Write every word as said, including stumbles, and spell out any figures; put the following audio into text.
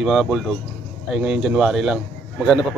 Mga bulldog, ay ngayong January lang. Maganda pa po.